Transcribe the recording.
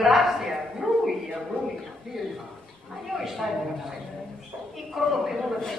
Grazia, nuia, nuia. Ma jo i sai, i crôt che nome